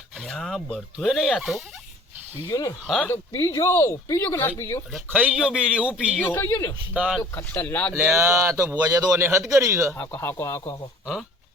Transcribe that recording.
અરે આ બળતું નહીં આ તો. પીજો ને. હા? આ તો પીજો, પીજો કે ના પીજો? અરે ખાઈ ગયો બીડી, હું પી ગયો. ખાઈ ગયો ને. તો ખતરનાક. એટલે આ તો ભુવાજી તો અને હદ કરી છે. હાકો હાકો હાકો હાકો. હા.